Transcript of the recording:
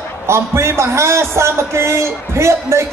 អំពីមហាសាមគ្គីភាពនៃ